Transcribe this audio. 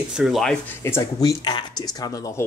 Through life. It's like we act is kind of the whole.